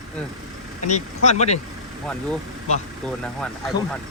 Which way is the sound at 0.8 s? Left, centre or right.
Centre.